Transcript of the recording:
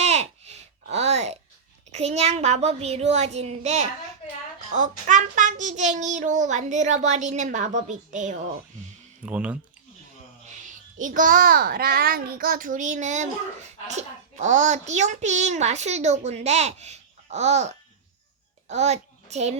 그냥 마법이 이루어지는데 깜빡이쟁이로 만들어버리는 마법이 있대요. 이거는? 이거랑 이거 둘이는 띠용핑 마술 도구인데 재미.